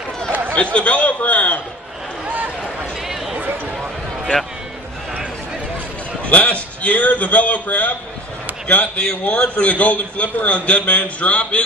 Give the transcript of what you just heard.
It's the Velocrab. Yeah. Last year, the Velocrab got the award for the Golden Flipper on Dead Man's Drop. It